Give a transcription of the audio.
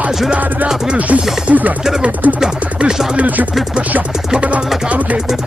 Without a doubt, we're gonna shoot ya, move ya, get them good, with the sound of the tripping pressure, coming on like a hurricane wind.